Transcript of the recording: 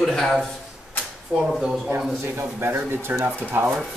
Would have four of those all on the same. Take out the battery to turn off the power.